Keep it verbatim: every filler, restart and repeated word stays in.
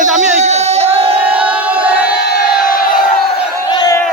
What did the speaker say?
আমি।